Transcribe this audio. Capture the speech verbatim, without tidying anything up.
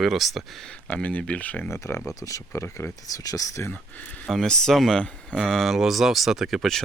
Виросте, а мені більше і не треба тут, щоб перекрити цю частину. А місцями е, лоза все-таки починає.